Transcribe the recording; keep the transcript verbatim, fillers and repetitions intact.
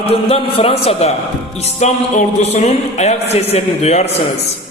Ardından Fransa'da İslam ordusunun ayak seslerini duyarsınız.